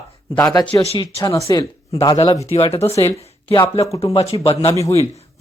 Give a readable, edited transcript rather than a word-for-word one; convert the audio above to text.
दादाची अशी इच्छा नसेल. दादाला भीती वाटत असेल की आपल्या कुटुंबाची बदनामी होईल.